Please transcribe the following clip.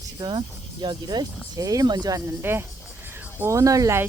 지금 여기를 제일 먼저 왔는데 오늘.